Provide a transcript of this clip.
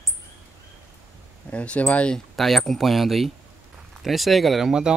Você vai tá aí acompanhando aí. Então é isso aí, galera. Mandar